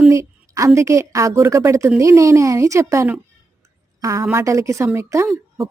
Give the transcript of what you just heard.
అందుకే ఆ గురక పెడుతుంది నేనే అని చెప్పాను. ఆ మాటలకి సంయుక్త.